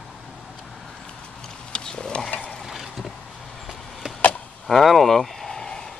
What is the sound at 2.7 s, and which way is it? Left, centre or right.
Vehicle, centre.